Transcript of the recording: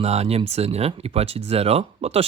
Na Niemcy, nie? I płacić zero, bo to